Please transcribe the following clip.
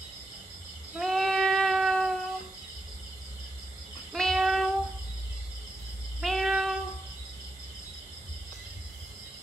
Meow. Meow. Meow.